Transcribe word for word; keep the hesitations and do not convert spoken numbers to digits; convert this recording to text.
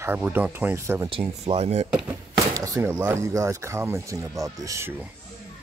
Hyperdunk twenty seventeen Flyknit. I've seen a lot of you guys commenting about this shoe.